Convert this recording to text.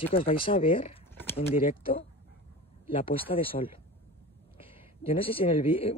Chicos, vais a ver en directo la puesta de sol. Yo no sé si en el vídeo.